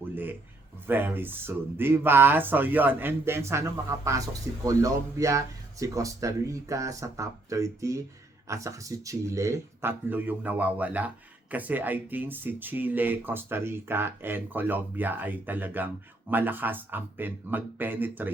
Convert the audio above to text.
Uli very soon, di ba? So, yon. And then, sana makapasok si Colombia, si Costa Rica sa top 30, at saka si Chile. Tatlo yung nawawala. Kasi I think si Chile, Costa Rica, and Colombia ay talagang malakas ang mag-penetrate.